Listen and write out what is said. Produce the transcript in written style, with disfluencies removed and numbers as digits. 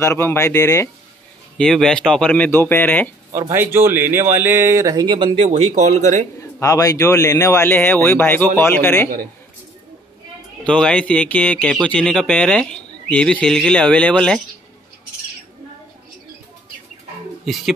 रुपये में भाई दे रहे हैं। ये बेस्ट ऑफर में दो पेयर है। और भाई जो लेने वाले रहेंगे बंदे वही कॉल करे। हाँ भाई, जो लेने वाले हैं वही भाई को कॉल करे। तो गाइस एक ये कैपुचिनो का पेयर है, ये भी सेल के लिए अवेलेबल है। इसकी।